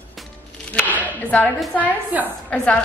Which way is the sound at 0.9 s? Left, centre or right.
Centre.